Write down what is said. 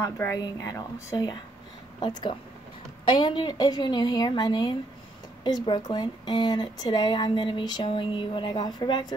Not bragging at all. So yeah, let's go. And if you're new here, my name is Brooklynn, and today I'm going to be showing you what I got for back to